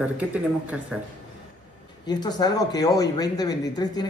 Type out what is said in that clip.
¿Qué tenemos que hacer? Y esto es algo que hoy, 2023, tiene